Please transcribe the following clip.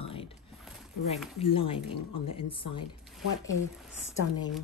Red lining on the inside. What a stunning.